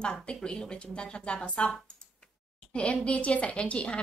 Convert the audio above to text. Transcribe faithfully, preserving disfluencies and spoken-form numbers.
Bằng tích lũy, lúc đấy chúng ta tham gia vào sau. Thì em đi chia sẻ cho anh chị hai.